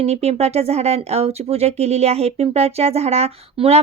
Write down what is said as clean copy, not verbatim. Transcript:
पिंपळाच्या झाडाची पूजा केलेली आहे. पिंपळाच्या झाडा मुळा.